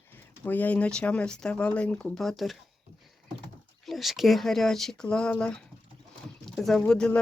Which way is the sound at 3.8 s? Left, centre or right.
Centre.